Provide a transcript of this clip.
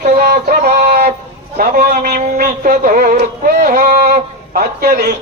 సభూమిం విశ్వతో వృత్వోః.